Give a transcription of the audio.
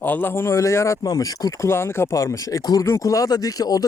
Allah onu öyle yaratmamış. Kurt kulağını kaparmış. Kurdun kulağı da dik, o da